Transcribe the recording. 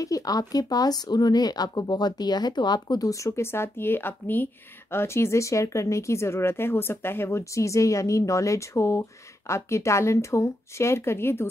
कि आपके पास उन्होंने आपको बहुत दिया है, तो आपको दूसरों के साथ ये अपनी चीज़ें शेयर करने की ज़रूरत है। हो सकता है वो चीज़ें यानी नॉलेज हो, आपके टैलेंट हो, शेयर करिए।